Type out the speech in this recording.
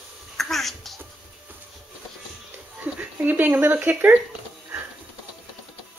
Are you being a little kicker?